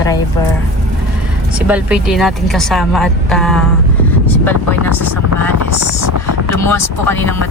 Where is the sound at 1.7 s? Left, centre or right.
Centre.